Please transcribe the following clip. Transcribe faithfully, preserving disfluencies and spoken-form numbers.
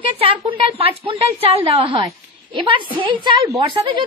চার কুইন্টাল পাঁচ কুইন্টাল চাল দেওয়া হয়। এবার সেই চাল বর্ষাতে যদি